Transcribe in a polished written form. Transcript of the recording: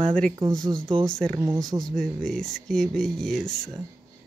Madre con sus dos hermosos bebés, qué belleza.